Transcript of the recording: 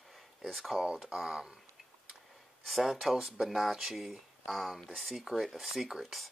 It's called Santos Bonacci, The Secret of Secrets.